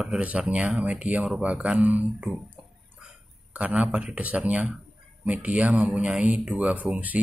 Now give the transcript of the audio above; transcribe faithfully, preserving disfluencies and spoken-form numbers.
Pada dasarnya media merupakan du, karena pada dasarnya media mempunyai dua fungsi.